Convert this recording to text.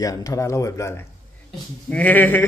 ယၤနထီၣ်တၢ်လီၢ်ဝဲဘျီလဲၣ်.